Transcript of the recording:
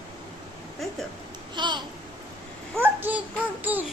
তাই তো? হ্যাঁ। Cookie cookie.